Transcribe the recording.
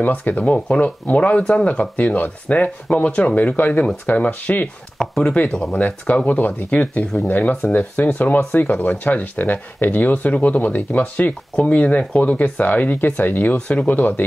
ますけども、このもらう残高っていうのはですね、まあもちろんメルカリでも使えますし、Apple Pay とかもね、使うことができるっていう風になりますんで、普通にそのまま Suica とかにチャージしてね、利用することもできますし、コンビニでね、コード決済、ID 決済利用することがで